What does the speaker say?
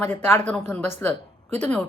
मध्ये ताडकन उठून बसलं की तुम्ही.